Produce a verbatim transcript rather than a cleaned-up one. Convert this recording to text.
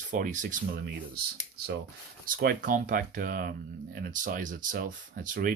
forty-six millimeters. So it's quite compact um, in its size itself. It's rated